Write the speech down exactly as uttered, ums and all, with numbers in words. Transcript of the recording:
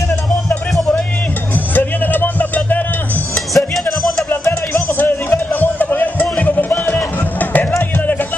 Viene la monta, primo, por ahí. Se viene la monta platera. Se viene la monta platera y vamos a dedicar la monta por ahí al público, compadre. El águila de Acatlán.